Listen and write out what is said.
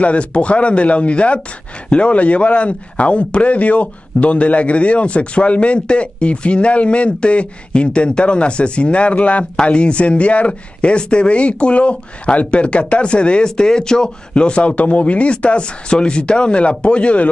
La despojaran de la unidad, luego la llevaran a un predio donde la agredieron sexualmente y finalmente intentaron asesinarla al incendiar este vehículo. Al percatarse de este hecho, los automovilistas solicitaron el apoyo de los